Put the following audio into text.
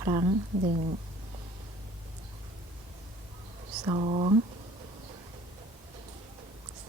ครั้ง 1 2